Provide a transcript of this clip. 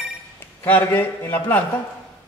cargue en la planta.